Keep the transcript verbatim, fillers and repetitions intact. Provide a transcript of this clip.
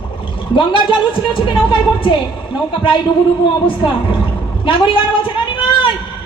গঙ্গার জল উছলে উছলে নৌকায় পড়ছে, নৌকা প্রায় ডুবু ডুবু অবস্থা। নাগরিকগণ বলছে, নিমাই।